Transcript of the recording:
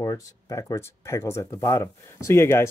Backwards, Peggles at the bottom. So yeah, guys.